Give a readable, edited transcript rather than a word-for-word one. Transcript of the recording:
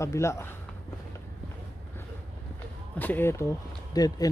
Kabila. Kasi ito, dead end.